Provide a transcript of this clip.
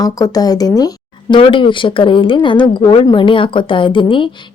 ಹಾಕೋತಾ ಇದ್ದೀನಿ. ನೋಡಿ ವೀಕ್ಷಕರೇ, ಇಲ್ಲಿ ನಾನು ಗೋಲ್ಡ್ ಮಣಿ ಹಾಕೋತಾ ಇದ್ದೀನಿ.